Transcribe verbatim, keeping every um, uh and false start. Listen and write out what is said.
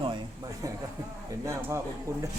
หน่อย ไม่ก็เห็นหน้าพ่อคุ้นๆนะ